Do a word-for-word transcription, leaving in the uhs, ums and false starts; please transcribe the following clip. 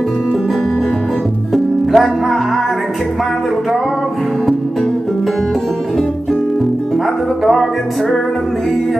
Black my eye and kick my little dog. My little dog, it turned to me.